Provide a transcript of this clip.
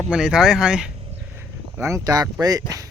มื้อนี้ไถไฮ่ หลังจากไป